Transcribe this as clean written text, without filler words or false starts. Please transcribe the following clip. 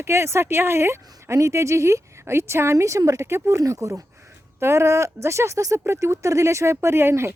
साठी आहे आणि त्याची ही इच्छा आम्ही 100% पूर्ण करू. तर जशास तसं प्रतिउत्तर दिल्याशिवाय पर्याय नाही.